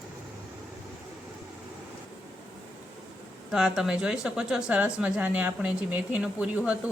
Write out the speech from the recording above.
તો આ તમે જોઈ શકો છો, સરસ મજાને આપણે જે મેથીનું પૂર્યું હતું.